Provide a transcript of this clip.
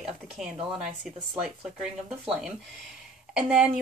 Of the candle, and I see the slight flickering of the flame. And then you